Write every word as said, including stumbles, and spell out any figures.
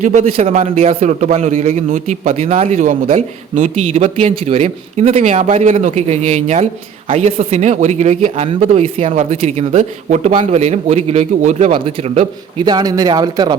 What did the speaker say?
എഴുപത് ശതമാനം D R C ഒട്ടുപാലിന് ഒരു കിലോയ്ക്ക് നൂറ്റി പതിനാല് രൂപ മുതൽ നൂറ്റി ഇരുപത്തിയഞ്ച് രൂപ വരെ. ഇന്നത്തെ വ്യാപാരി വില നോക്കിക്കഴിഞ്ഞ് കഴിഞ്ഞാൽ I S എസിന് ഒരു കിലോയ്ക്ക് അൻപത് പൈസയാണ് വർദ്ധിച്ചിരിക്കുന്നത്. ഒട്ടുപാലിന്റെ വിലയിലും ഒരു കിലോയ്ക്ക് ഒരു രൂപ വർദ്ധിച്ചിട്ടുണ്ട്. ഇതാണ് ഇന്ന് രാവിലത്തെ.